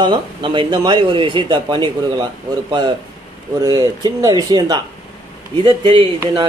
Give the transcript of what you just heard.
நம்ம இந்த மாதிரி ஒரு விஷயத்தை பண்ணி கொடுக்கலாம். ஒரு சின்ன விஷயந்தான். இதை நான்.